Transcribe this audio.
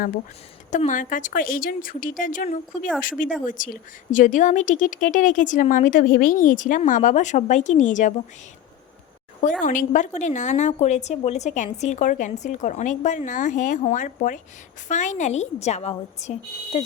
তো মা কাজ করে, এই জন্য ছুটিটার জন্য খুবই অসুবিধা হচ্ছিলো। যদিও আমি টিকিট কেটে রেখেছিলাম, আমি তো ভেবেই নিয়েছিলাম মা বাবা সবাইকে নিয়ে যাব। ওরা অনেকবার করে না না করেছে, বলেছে ক্যান্সেল কর, ক্যান্সেল কর। অনেকবার না হ্যাঁ হওয়ার পরে ফাইনালি যাওয়া হচ্ছে। তো।